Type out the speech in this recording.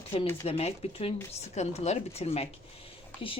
Temizlemek, bütün sıkıntıları bitirmek. Kişi.